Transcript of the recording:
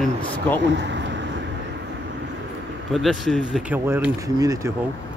In Scotland. But this is the Killearn Community Hall.